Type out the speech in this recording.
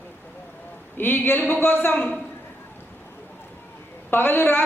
ఈ గెలుపు కోసం పగలు.